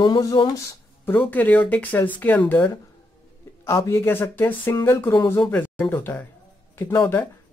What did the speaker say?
Chromosomes prokaryotic cells के अंदर आप ये कह सकते हैं single chromosome present होता है। कितना होता है?